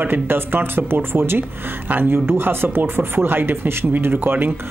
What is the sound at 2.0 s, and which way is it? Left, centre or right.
Speech, right.